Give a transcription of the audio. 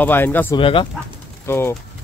अब आए इनका सुबह का, तो।